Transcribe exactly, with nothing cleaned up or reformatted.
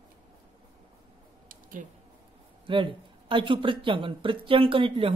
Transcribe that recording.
કે રેડી. આ છું પ્રત્યાંકન. પ્રત્યાંકન એટલે.